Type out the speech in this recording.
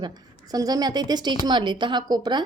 समजा मी आता इथे स्टिच मारली तर हा कोपरा.